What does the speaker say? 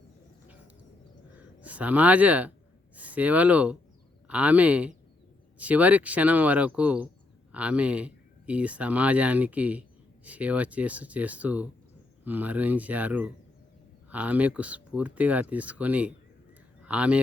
సమాజ సేవలో ఆమె చివరి క్షణం వరకు ఆమె ఈ సమాజానికి సేవ చేస్తూ చేస్తూ మరణించారు. ఆమెకు స్ఫూర్తిగా తీసుకొని ఆమె.